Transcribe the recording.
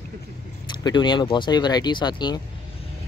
Petunia में बहुत सारी वैरायटीज़ आती हैं।